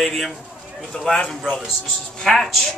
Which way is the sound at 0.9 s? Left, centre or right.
Centre.